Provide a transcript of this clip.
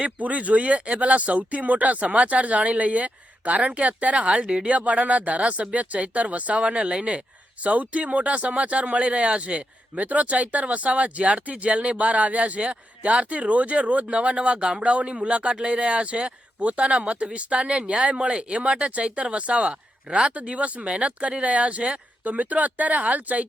પૂરી જોઈએ એ પહેલા સૌથી મોટા સમાચાર જાણી લઈએ, કારણ કે અત્યારે હાલ ડેડિયાપાડાના ધારાસભ્ય ચૈતર વસાવાને લઈને સૌથી મોટા સમાચાર મળી રહ્યા છે. મિત્રો, ચૈતર વસાવા જ્યારથી જેલની બહાર આવ્યા છે ત્યારથી રોજે રોજ નવા નવા ગામડાઓની મુલાકાત લઈ રહ્યા છે. પોતાના મત વિસ્તારને ન્યાય મળે એ માટે ચૈતર વસાવા રાત દિવસ મહેનત કરી રહ્યા છે. તો મિત્રો, અત્યારે હાલ ચૈતર